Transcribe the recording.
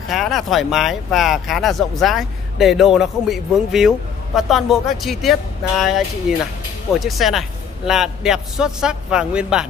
Khá là thoải mái và khá là rộng rãi để đồ nó không bị vướng víu. Và toàn bộ các chi tiết này anh chị nhìn này của chiếc xe này là đẹp xuất sắc và nguyên bản.